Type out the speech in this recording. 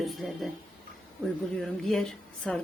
Gözlerde uyguluyorum. Diğer.